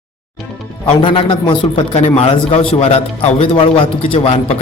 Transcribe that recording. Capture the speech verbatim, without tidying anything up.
औंढा नागनाथ महसूल पथकाने माळसगाव शिवारात अवैध वाळू वाहतुकीचे वाहन पकडले.